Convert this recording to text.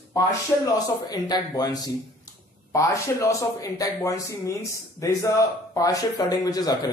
Partial loss of intact buoyancy. Partial loss of intact buoyancy means there is a partial flooding which is occurring.